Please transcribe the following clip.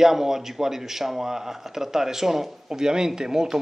Vediamo oggi quali riusciamo a trattare. Sono ovviamente molto